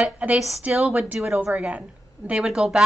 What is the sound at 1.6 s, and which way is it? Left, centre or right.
A woman's voice, centre.